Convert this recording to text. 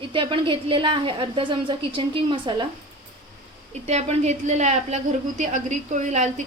इथे आपण घेतलेला आहे अर्धा चमचा किचन किंग मसाला. इथे आपण घेतलेला आहे आपला घरगुती आगरी कोळी लाल.